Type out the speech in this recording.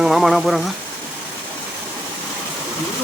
மாமா என்ன போகிறாங்க?